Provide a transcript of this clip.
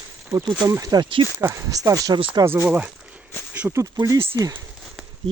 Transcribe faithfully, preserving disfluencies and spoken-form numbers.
Отут там та тітка старша розказувала, що тут по лісі.